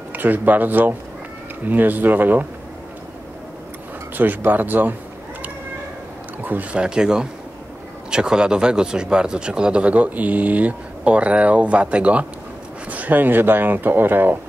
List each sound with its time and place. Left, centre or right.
0.1 s speech: right
4.5 s speech: right
6.4 s speech: right
6.8 s speech: centre; by 14.4 s right